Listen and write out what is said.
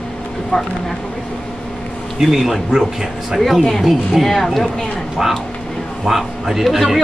Department of Natural Resources. You mean like real cannons? Like boom, Real cannons. boom, boom, boom. Yeah, real cannons. Wow. Yeah. Wow. I didn't. It was a real